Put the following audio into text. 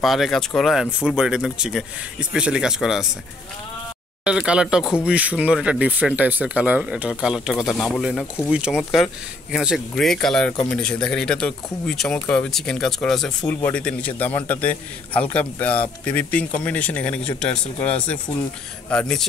পাড়ে কাজ করা অ্যান্ড ফুল বডিটা কিন্তু চিকেন স্পেশালি কাজ করা আছে। এটার কালারটা খুবই সুন্দর, এটা ডিফারেন্ট টাইপসের কালার। এটার কালারটার কথা না বললেই না, খুবই চমৎকার। এখানে আছে গ্রে কালারের কম্বিনেশন। দেখেন এটা তো খুবই চমৎকারভাবে চিকেন কাজ করা আছে ফুল বডিতে, নিচে দামানটাতে হালকা baby pink combination, এখানে কিছু টার্সেল করা আছে ফুল, আর নিচে।